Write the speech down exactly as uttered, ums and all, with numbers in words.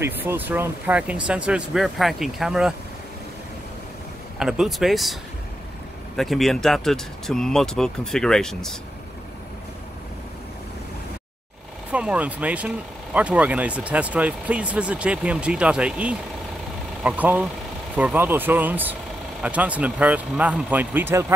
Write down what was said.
Full surround parking sensors, rear parking camera, and a boot space that can be adapted to multiple configurations. For more information or to organise a test drive, please visit j p m g dot I E or call to our Volvo showrooms at Johnson and Perrott, Mahon Point Retail Park.